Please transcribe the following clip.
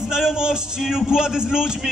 Znajomości i układy z ludźmi.